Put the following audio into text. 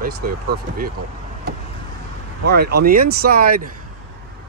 Basically a perfect vehicle. All right, on the inside,